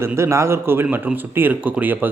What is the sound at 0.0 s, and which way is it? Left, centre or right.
Speech, right.